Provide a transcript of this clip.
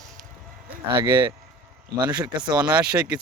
আগে মানুষের কাছে অনায়াসে কিছু।